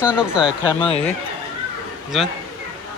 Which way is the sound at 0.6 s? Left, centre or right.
Centre.